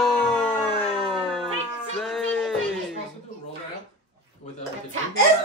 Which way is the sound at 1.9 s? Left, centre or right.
Centre.